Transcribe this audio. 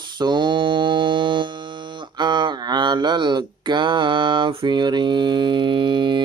السوء على الكافرين.